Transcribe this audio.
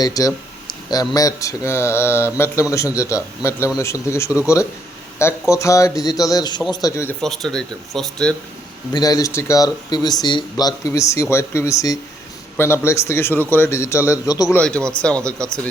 Item, mat lamination, যেটা mat lamination থেকে শুরু করে এক কথায় ডিজিটালের সমস্ত আইটেম, যে frosted item, frosted, vinyl sticker, PVC, black PVC, white PVC, Penoplex থেকে শুরু করে ডিজিটালের যতগুলো আইটেম আছে আমাদের কাছে।